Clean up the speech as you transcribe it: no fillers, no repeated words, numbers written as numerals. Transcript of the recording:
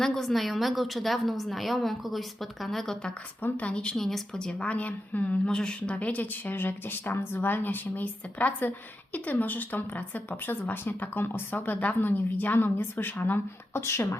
Znajomego czy dawną znajomą, kogoś spotkanego tak spontanicznie, niespodziewanie. Możesz dowiedzieć się, że gdzieś tam zwalnia się miejsce pracy i Ty możesz tą pracę poprzez właśnie taką osobę dawno niewidzianą, niesłyszaną otrzymać.